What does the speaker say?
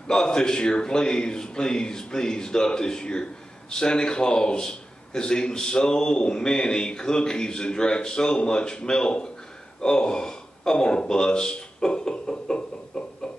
Not this year, please, please, please, not this year. Santa Claus has eaten so many cookies and drank so much milk. Oh, I'm gonna bust.